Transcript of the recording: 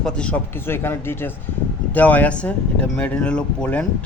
পাতি সব কিছু এখানে ডিটেলস দেওয়াই আছে। এটা মেড ইন হলো পোল্যান্ড।